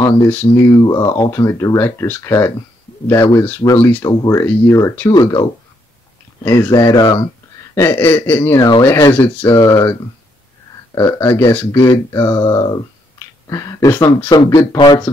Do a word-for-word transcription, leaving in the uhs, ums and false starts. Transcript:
On this new uh, Ultimate Director's Cut that was released over a year or two ago is that um, it, it, you know, it has its uh, uh, I guess good uh, there's some some good parts.